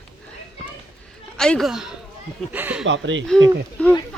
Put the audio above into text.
ऐ ग. बापरे.